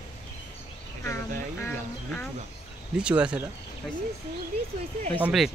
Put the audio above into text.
লিচু গাছ এটা কমপ্লিট।